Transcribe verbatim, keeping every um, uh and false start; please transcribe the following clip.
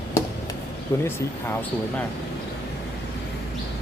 ตัวนี้สีขาวสวยมาก